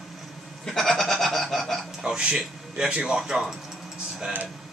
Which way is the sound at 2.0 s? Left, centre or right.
Centre.